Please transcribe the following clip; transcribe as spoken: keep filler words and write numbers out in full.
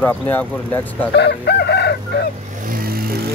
अपने आप को रिलैक्स कर रहे हैं। ये।